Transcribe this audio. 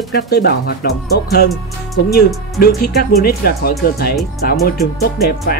Các tế bào hoạt động tốt hơn, cũng như đưa khí carbonic ra khỏi cơ thể, tạo môi trường tốt đẹp và.